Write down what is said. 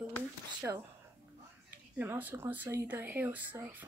So, and I'm also gonna show you the hair stuff.